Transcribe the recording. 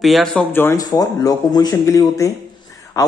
Pairs of joints for locomotion के लिए होते हैं।